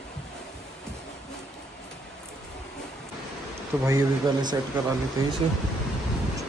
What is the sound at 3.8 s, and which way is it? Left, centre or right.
Speech, centre.